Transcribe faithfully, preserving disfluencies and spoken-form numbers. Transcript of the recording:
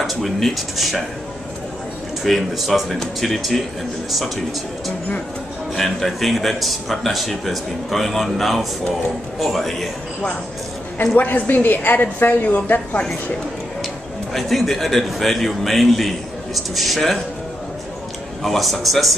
We need to share between the Swaziland utility and the Lesotho utility. Mm-hmm. And I think that partnership has been going on now for over a year. Wow. And what has been the added value of that partnership? I think the added value mainly is to share our successes.